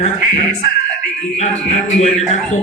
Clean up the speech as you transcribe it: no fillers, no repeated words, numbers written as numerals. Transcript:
ครับทั้งร่ำทั้งรวยนะครับ